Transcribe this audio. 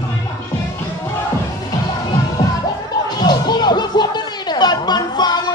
Look what the need. Bad man forward.